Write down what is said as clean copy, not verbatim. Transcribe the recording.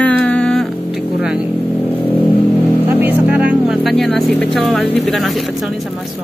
Dikurangi. Tapi sekarang makannya nasi pecel, lagi diberikan nasi pecel nih sama suami.